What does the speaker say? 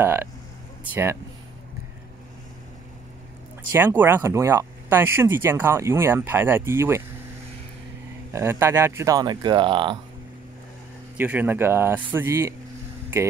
钱。钱固然很重要，但身体健康永远排在第一位。大家知道那个，就是那个司机给。